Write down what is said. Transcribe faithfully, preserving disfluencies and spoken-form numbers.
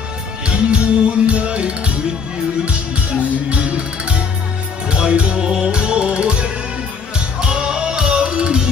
引阮来过著一个快乐的暗。